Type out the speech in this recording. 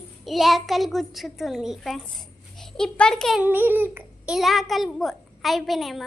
ఇలాకలు గుచ్చుతుంది friends. ఇప్పటికే ఎన్ని ఇలాకలు అయిపోయినాయి.